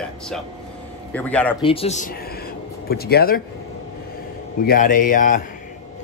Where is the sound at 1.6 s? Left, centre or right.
Centre.